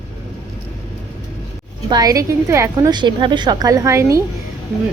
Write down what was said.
বাইরে কিন্তু এখনও সেভাবে সকাল হয়নি।